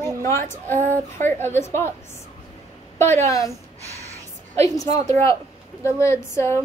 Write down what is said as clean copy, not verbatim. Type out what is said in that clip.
Not a part of this box. But, oh, you can smell it throughout the lid, so.